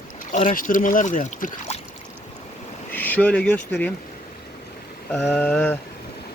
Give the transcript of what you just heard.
Araştırmalar da yaptık. Şöyle göstereyim.